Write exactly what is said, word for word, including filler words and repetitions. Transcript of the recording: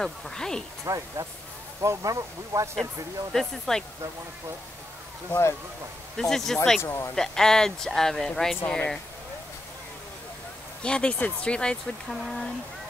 So bright. Right. That's well. Remember we watched that It's- video. This is like that one clip. This But is what it looked like. All the This is just like lights are on. the edge of it Look at Sonic. right here. Yeah, they said streetlights would come on.